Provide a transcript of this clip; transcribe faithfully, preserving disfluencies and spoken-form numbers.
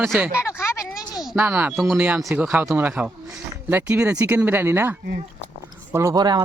হয়েছে? খাবেন নাকি? না না, তুমি নিয়ে আনছি গো, খাও তোমরা খাও। এটা কি বিরিয়ানি? চিকেন বিরিয়ানি না? অল্প পরে।